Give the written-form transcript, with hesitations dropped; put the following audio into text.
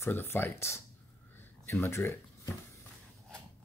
For the fights in Madrid.